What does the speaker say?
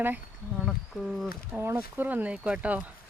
Onakkoor വന്നേക്കോട്ടോ.